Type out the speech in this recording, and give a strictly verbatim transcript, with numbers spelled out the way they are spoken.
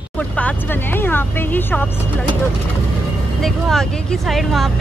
Footpaths बने हैं, यहाँ पे ही शॉप्स लगी होती हैं। देखो आगे की साइड वहाँ।